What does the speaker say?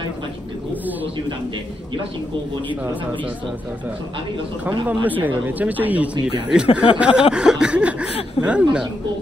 さあさあさあさあさあさあ、看板娘がめちゃめちゃいい位置にいるんだけど。なんなん。